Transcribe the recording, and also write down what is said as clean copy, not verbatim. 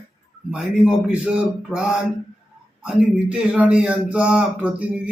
Mining officer, प्रांत आणि नितेश राणे यांचा प्रतिनिधी.